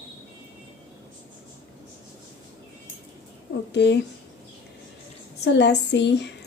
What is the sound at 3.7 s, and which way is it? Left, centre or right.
Speech, left.